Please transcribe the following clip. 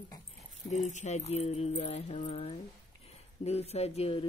दूसरा जोरू आए हमार, दूसरा जोरू।